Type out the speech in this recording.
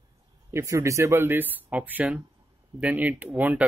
If you disable this option, then it won't